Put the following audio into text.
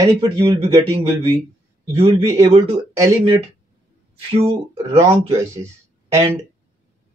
Benefit you will be getting will be you will be able to eliminate few wrong choices and